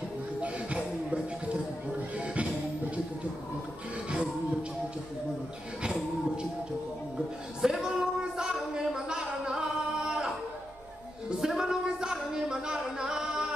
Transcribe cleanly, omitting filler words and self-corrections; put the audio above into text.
Zay manao izaragna manarana. Zay manao izaragna manarana.